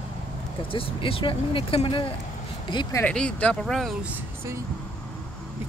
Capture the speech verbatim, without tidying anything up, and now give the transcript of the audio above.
'Cause this it's right many coming up. And he planted these double rows. See? He